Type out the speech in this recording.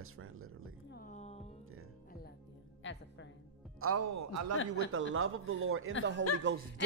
Best friend, literally. Aww. Yeah. I love you as a friend. Oh, I love you with the love of the Lord in the Holy Ghost.